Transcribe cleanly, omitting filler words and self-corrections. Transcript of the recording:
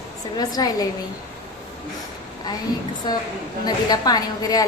सगळंच राहिलंय मी. आणि कसं नदीला पाणी वगैरे आलं.